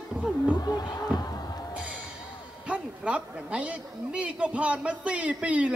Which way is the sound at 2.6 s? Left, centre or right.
Centre.